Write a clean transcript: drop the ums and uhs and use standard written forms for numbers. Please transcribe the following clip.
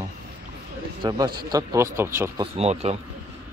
Ти бачиш, так просто сейчас посмотрим.